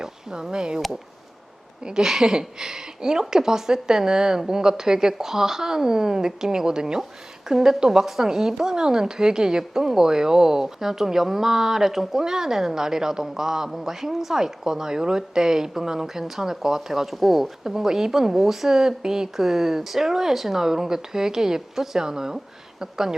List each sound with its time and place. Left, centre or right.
0.0 s speech: centre
1.8 s a woman's voice: centre